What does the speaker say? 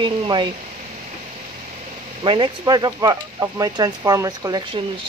My next part of my Transformers collection, which